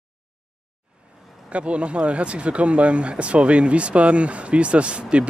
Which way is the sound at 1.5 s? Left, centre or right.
Right.